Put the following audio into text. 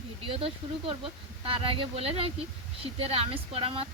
Video তো শুরু করব, তার আগে বলে রাখি, শীতের আমেজ পড়া মাত্র।